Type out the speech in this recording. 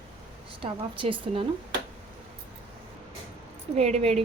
Stove off చేస్తున్నాను. వేడి వేడి.